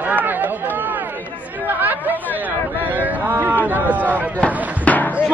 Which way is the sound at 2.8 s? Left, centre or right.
Right.